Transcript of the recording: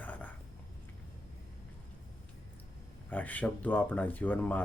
આ શબ્દો આપણા જીવનમાં.